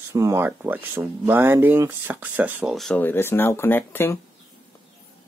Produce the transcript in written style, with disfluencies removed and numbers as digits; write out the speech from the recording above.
Smartwatch. So binding successful. So it is now connecting.